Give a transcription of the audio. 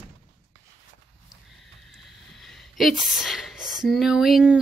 It's snowing.